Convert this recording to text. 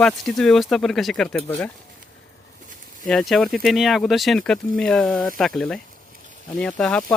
पाचटीचं व्यवस्थापन कसे करतात बघा. याच्यावरती त्यांनी अगोदर शेणखत टाकलेलं आहे आणि आता हा.